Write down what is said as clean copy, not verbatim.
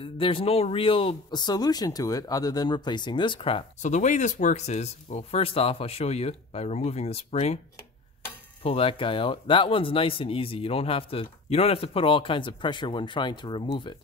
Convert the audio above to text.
There's no real solution to it other than replacing this crap. So the way this works is, well, first off, I'll show you by removing the spring. Pull that guy out. That one's nice and easy. You don't have to put all kinds of pressure when trying to remove it.